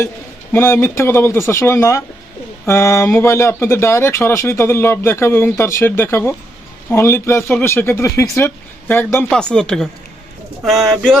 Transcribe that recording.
মনে হয় মিথ্যে কথা বলতেছে, আসলে না। মোবাইলে আপনাদের ডাইরেক্ট সরাসরি তাদের লব দেখাবো এবং তার শেড দেখাবো। অনলি প্রাইস পড়বে সেক্ষেত্রে ফিক্সড রেট একদম 5000 টাকা। বিয়ার।